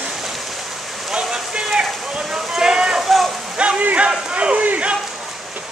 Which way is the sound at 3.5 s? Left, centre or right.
Right.